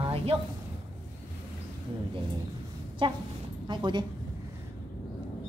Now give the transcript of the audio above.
よ。フレちゃん。はい、これで。